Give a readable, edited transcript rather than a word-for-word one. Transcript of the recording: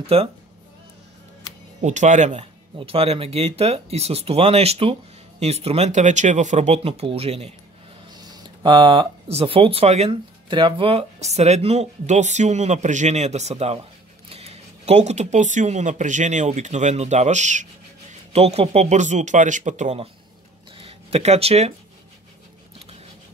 Отваряме гейта и с това нещо инструмента вече е в работно положение. За Volkswagen трябва средно до силно напрежение да се дава. Колкото по-силно напрежение обикновено даваш, толкова по-бързо отваряш патрона. Така че